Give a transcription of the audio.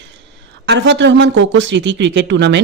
Arafat Rahman cocoa Smriti cricket tournament.